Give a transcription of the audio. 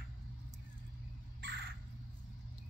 (no speech)